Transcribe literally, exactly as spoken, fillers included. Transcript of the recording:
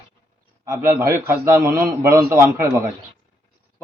आपल्याला भावी खासदार म्हणून बळवंत वानखडे बघायचे.